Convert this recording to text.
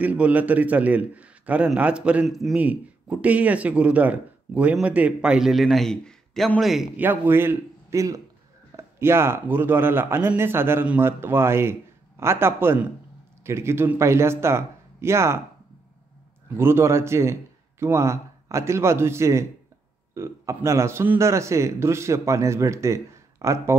बोलला तरी चालेल, कारण आजपर्यंत मी कुठेही असे गुरुद्वार गुहेमध्ये पाहिलेले नाही. त्यामुळे या गुहेतील या गुरुद्वाराला अनन्यसाधारण महत्त्व आहे. आत आपण खिडकीतून पाहिले असता या गुरुद्वाराचे किंवा आतील बाजूचे आपणाला सुंदर असे दृश्य पाहण्यास भेटते. आत पाहू.